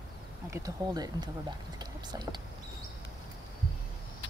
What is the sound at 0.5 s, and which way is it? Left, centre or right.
Speech, centre.